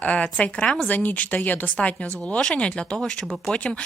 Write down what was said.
Цей крем за ніч дає достатньо зволоження для того, щоб потім